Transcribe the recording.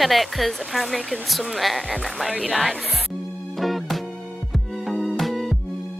At it because apparently I can swim there and that might be nice.